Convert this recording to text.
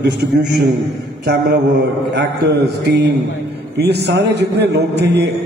Distribution, camera work, actors, team, तो ये सारे जितने लोग थे ये।